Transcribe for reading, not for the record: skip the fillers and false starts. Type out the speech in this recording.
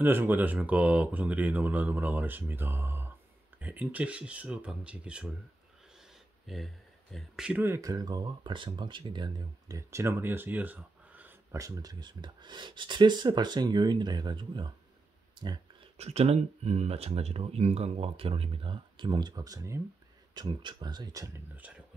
안녕하십니까, 안녕하십니까. 고생들이 너무나 너무나 많으십니다. 인체 실수 방지 기술, 피로의 결과와 발생 방식에 대한 내용, 지난번에 이어서 말씀을 드리겠습니다. 스트레스 발생 요인이라 해가지고요. 출제는 마찬가지로 인간과학 개론입니다. 김홍지 박사님, 전국출판사 2001년도 자료고요.